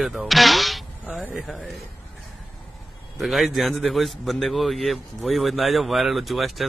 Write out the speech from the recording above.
बताओ। हाय हाय। तो गाइस ध्यान से देखो इस बंदे को, ये वही बंदा है जो वायरल हो चुका है इस टाइम।